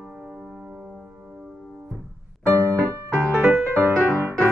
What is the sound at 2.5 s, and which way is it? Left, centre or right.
Music, right.